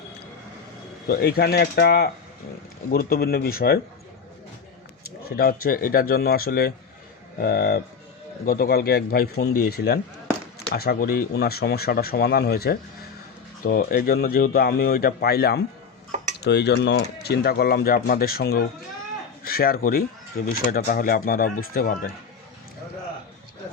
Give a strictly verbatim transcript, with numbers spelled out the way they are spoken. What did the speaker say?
তো এইখানে একটা গুরুত্বপূর্ণ বিষয়, সেটা হচ্ছে এটার জন্য আসলে গতকালকে এক ভাই ফোন দিয়েছিলেন, আশা করি ওনার সমস্যাটা সমাধান হয়েছে। তো এই জন্য যেহেতু আমি ওইটা পাইলাম, তো এই জন্য চিন্তা করলাম যে আপনাদের সঙ্গেও শেয়ার করি যে বিষয়টা, তাহলে আপনারা বুঝতে পারবেন।